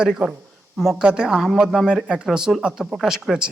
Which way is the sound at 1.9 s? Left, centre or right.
Centre.